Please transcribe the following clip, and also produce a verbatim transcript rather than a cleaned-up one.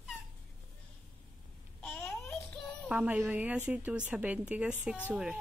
ꯄꯥꯝꯍꯩꯕꯒꯤ ꯉꯁꯤ ꯇꯨ ꯁꯚꯦꯟꯇꯤꯒ ꯁꯤꯛꯁ ꯁꯨꯔꯦ꯫